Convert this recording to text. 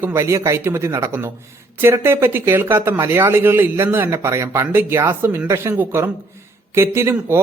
വലിയ കയറ്റുമതി നടക്കുന്നു. ചിരട്ടയെപ്പറ്റി കേൾക്കാത്ത മലയാളികൾ ഇല്ലെന്ന് തന്നെ പറയാം. പണ്ട് ഗ്യാസും ഇൻഡക്ഷൻ കുക്കറും കെറ്റിലും.